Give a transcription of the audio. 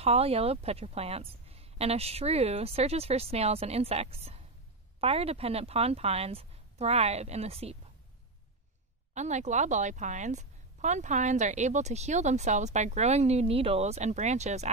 Tall yellow pitcher plants, and a shrew searches for snails and insects. Fire-dependent pond pines thrive in the seep. Unlike loblolly pines, pond pines are able to heal themselves by growing new needles and branches